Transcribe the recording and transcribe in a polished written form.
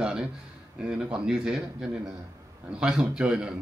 Giờ đấy nó còn như thế đấy, cho nên là nói mà chơi là.